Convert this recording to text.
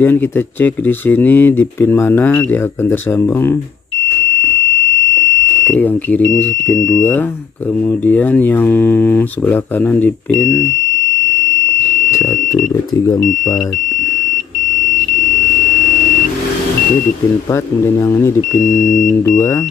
Kemudian kita cek di sini di pin mana dia akan tersambung. Oke, yang kiri ini pin 2, kemudian yang sebelah kanan di pin 1, 2, 3, 4. Oke, di pin 4, kemudian yang ini di pin 2.